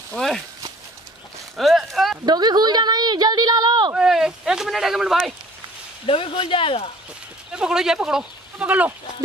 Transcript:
ओए। डोगी खुल जाना ही, जल्दी ला लो। ओए, एक मिनट, एक मिनट भाई। डोगी खुल जाएगा। ये पकड़ो, ये पकड़ो, पकड़ लो।